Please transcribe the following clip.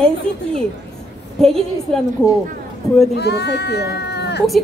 NCT Baggy Jeans라는 곡 보여드리도록 할게요. 혹시.